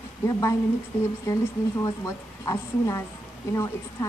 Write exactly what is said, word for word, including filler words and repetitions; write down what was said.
They're buying the mixtapes, they're listening to us, but as soon as, you know, it's time.